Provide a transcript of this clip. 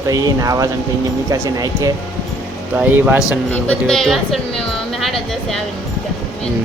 તો એ ને આ વાસણ તો અહીંયા મૂક્યા છે ને હાથે, તો એ વાસણ બધું હતું. વાસણ મેં અમે 10:30 આવીને મૂક્યા.